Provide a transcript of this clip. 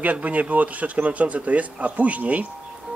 Jakby nie było, troszeczkę męczące to jest, a później.